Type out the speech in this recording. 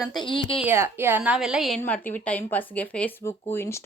ಅಂತ ಹೀಗೆ ನಾವೆಲ್ಲ ಏನು ಮಾಡ್ತೀವಿ ಟೈಮ್ ಪಾಸ್ಗೆ? Facebook, insta.